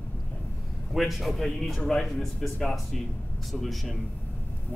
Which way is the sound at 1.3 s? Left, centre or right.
Centre.